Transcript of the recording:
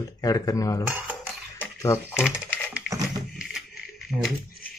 Add करने वाला हूँ। तो आपको मैं अभी।